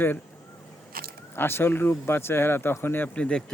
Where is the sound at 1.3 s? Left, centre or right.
Left.